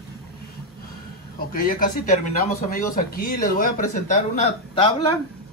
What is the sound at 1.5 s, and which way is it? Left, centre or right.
A man's voice, left.